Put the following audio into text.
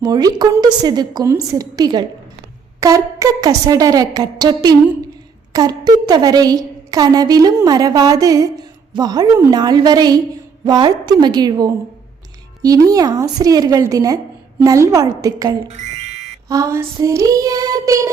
மொழி கொண்டு செதுக்கும் சிற்பிகள். கற்க கசடற கற்றபின் கற்பித்தவரை கனவிலும் மறவாது வாழும் நாள்வரை வாழ்த்தி மகிழ்வோம். இனிய ஆசிரியர்கள் தின நல்வாழ்த்துக்கள். ஆசிரியர் தின.